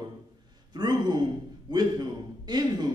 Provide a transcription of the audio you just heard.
Through whom, with whom, in whom.